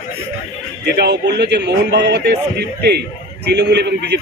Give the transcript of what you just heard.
যেটা ও বললো যে মোহন ভাগবতের স্ক্রিপ্টেই তৃণমূল এবং বিজেপি।